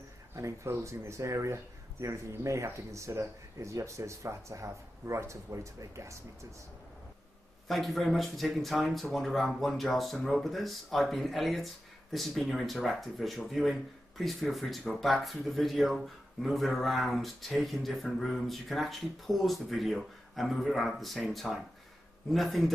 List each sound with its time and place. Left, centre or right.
0.4 s speech: right
7.6 s speech: centre